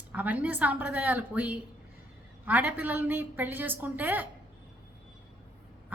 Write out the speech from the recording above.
అవన్నీ సాంప్రదాయాలు పోయి ఆడపిల్లల్ని పెళ్లి చేసుకుంటే.